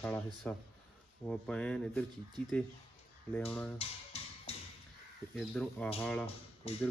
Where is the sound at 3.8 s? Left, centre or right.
Left.